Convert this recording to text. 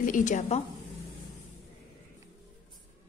الإجابة.